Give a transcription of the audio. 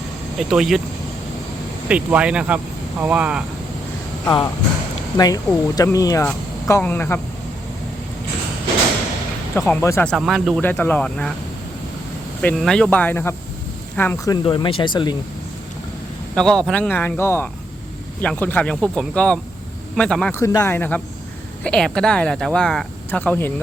ไอตัวยึด ติดไว้นะครับ เพราะว่า ในอู่จะมีกล้องนะครับ เจ้าของบริษัทสามารถดูได้ตลอดนะฮะ เป็นนโยบายนะครับ ห้ามขึ้นโดยไม่ใช้สลิง แล้วก็พนักงานก็ อย่างคนขับอย่างพวกผมก็ ไม่สามารถขึ้นได้นะครับ แค่แอบก็ได้แหละแต่ว่าถ้าเขาเห็น